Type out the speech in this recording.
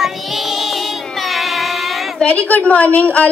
Very good morning all.